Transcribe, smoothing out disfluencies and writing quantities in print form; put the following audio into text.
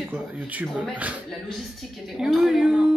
Quoi, YouTube. Pour mettre la logistique qui était entre leurs mains.